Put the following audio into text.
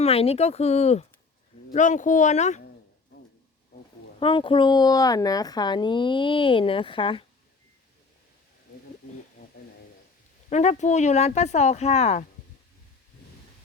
ใหม่นี่ก็คือ โรงครัวเนาะ ห้องครัวนะคะนี่นะคะ น้องทัพภูอยู่ร้านป้าซอค่ะ